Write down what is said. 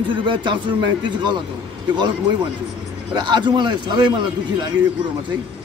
300 रुपियाँ 400 रुपियाँ त्यो चाहिँ गलत हो, त्यो गलत मै भन्छु। र आज मलाई साह्रै मलाई दुःखी लाग्यो यो कुरोमा चाहिँ।